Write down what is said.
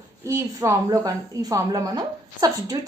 ఈ ఫామ్లో మనం సబ్స్టిట్యూట్.